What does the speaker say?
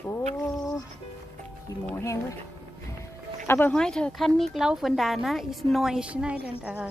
โอ้ ขี้โมแห้งเว้ย Aber heute kann nicht laufen da, ne? Ist neu schneiden da.